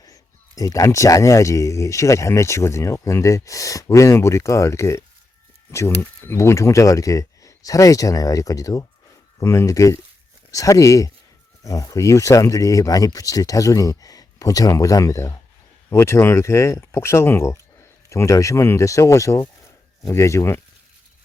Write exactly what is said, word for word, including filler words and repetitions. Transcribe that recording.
남지 않아야지 씨가 잘 맺히거든요. 그런데 올해는 보니까 이렇게 지금 묵은 종자가 이렇게 살아있잖아요, 아직까지도. 그러면 이렇게 살이 어, 그 이웃 사람들이 많이 붙일 자손이 번창을 못합니다. 이것처럼 이렇게 폭 썩은 거 종자를 심었는데 썩어서 여기에 지금.